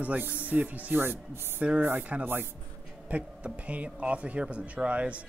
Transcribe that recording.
Like, see if you see right there, I kind of like picked the paint off of here because it dries.